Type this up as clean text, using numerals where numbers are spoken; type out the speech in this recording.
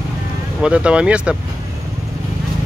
Вот этого места.